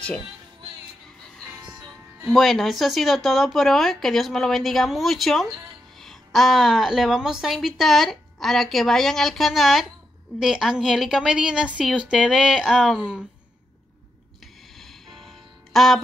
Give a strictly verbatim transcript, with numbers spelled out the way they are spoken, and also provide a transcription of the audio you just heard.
Bueno, eso ha sido todo por hoy. Que Dios me lo bendiga mucho. Uh, le vamos a invitar a que vayan al canal de Angélica Medina. Si ustedes um, uh,